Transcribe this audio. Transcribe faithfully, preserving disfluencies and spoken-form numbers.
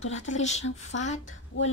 Wala talaga siyang fat. Wala.